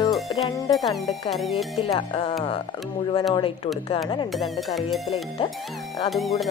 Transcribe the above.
2 തണ്ട് കറിവേപ്പില മുഴുവനോടെ ഇട്ട് കൊടുക്കുകയാണ്. 2 തണ്ട് കറിവേപ്പില ഇട്ട് അതും കൂടെ.